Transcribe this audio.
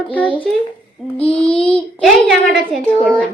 হচ্ছে এই জামাটা চেঞ্জ করলাম।